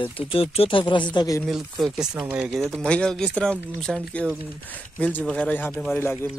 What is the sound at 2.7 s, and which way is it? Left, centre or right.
Speech, centre.